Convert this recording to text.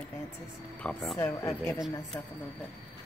Advances. Pop out. So I've given myself a little bit.